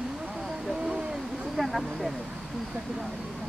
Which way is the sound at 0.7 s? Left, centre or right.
Centre.